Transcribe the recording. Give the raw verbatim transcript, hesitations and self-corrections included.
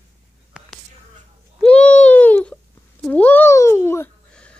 Woo! Woo!